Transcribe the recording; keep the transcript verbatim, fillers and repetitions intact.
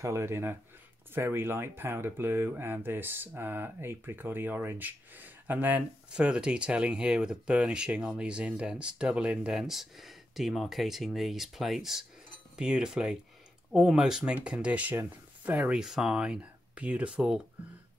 Coloured in a very light powder blue and this uh, apricot orange. And then further detailing here with the burnishing on these indents, double indents, demarcating these plates beautifully. Almost mint condition, very fine, beautiful.